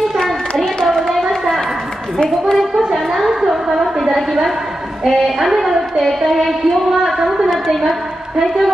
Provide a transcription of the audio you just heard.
さん、ありがとうございました。ここで少しアナウンスを挟ませていただきます。雨が降って大変気温は寒くなっています。体調が